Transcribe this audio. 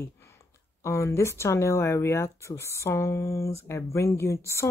On this channel, I react to songs. I bring you songs.